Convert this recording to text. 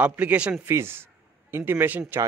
Application fees, intimation charge.